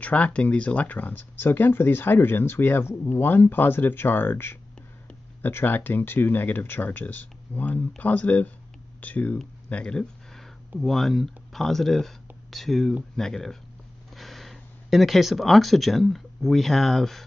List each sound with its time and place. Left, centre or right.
0.0 s speech: centre
9.7 s a sound: centre
10.8 s speech: centre